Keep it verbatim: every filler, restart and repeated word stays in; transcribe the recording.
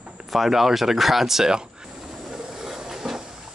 five dollars at a garage sale.